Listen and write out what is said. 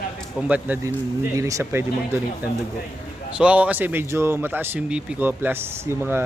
Kung ba't na din, hindi rin siya pwede mag-donate ng dugo. So ako kasi medyo mataas yung BP ko plus yung mga